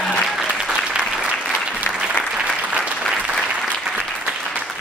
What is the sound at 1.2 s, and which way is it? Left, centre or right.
Applause, right.